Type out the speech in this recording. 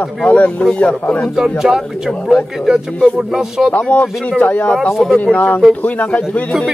Hallelujah, hallelujah. যা কিছু blockage আছে প্রভু না। Tamo bini chaya, tamo bini nang, thui nangkhai thui ridi.